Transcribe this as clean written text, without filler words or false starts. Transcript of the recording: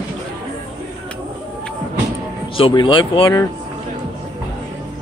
Sobe Life Water.